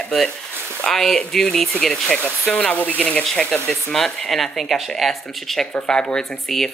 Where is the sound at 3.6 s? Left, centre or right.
Centre.